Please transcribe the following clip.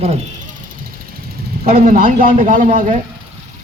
கடந்த 4 ஆண்டு காலமாக.